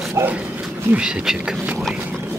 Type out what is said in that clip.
You're such a good boy.